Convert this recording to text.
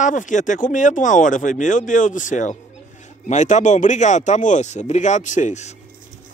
Fiquei até com medo uma hora. Falei, meu Deus do céu. Mas tá bom, obrigado, tá, moça? Obrigado pra vocês.